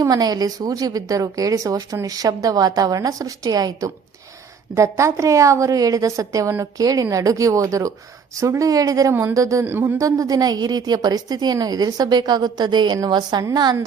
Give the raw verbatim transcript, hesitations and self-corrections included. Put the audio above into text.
ಮನೆಯಲ್ಲಿ ಸೂಜಿ ಬಿದ್ದರೂ ಕೇಳಿಸುವಷ್ಟು ನಿಶ್ಶಬ್ದ ವಾತಾವರಣ ಸೃಷ್ಟಿಯಾಯಿತು. ದತ್ತಾತ್ರೇಯ ಅವರು ಹೇಳಿದ ಸತ್ಯವನ್ನು ಕೇಳಿ ನಡುಗಿ ಹೋದರು. ಸುಳ್ಳು ಹೇಳಿದರೆ ಮುಂದೊಂದು ಮುಂದೊಂದು ದಿನ ಈ ರೀತಿಯ ಪರಿಸ್ಥಿತಿಯನ್ನು ಎದುರಿಸಬೇಕಾಗುತ್ತದೆ ಎನ್ನುವ ಸಣ್ಣ.